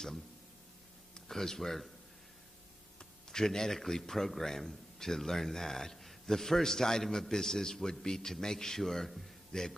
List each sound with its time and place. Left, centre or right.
1.3 s speech: centre
3.0 s speech: centre
9.5 s a man's voice: centre